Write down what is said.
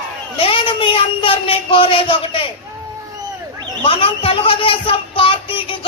నేను మీ అందరినీ కోరేది ఒకటే, మనం తెలుగుదేశం పార్టీకి.